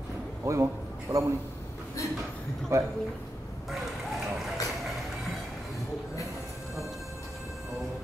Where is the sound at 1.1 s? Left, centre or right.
Right.